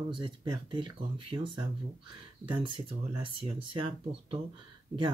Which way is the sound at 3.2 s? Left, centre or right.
Right.